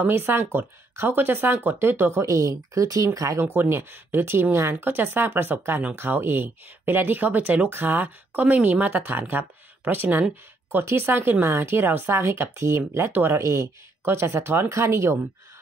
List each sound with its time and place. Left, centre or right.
0.0 s speech: right
2.2 s speech: right
3.3 s speech: right
13.4 s speech: right
14.0 s speech: right